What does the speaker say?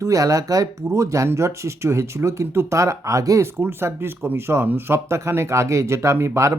এলাকায় পুরো যানজট সৃষ্টি হয়েছিল। কিন্তু তার আগে school service commission সপ্তাহখানেক আগে, যেটা আমি বারবার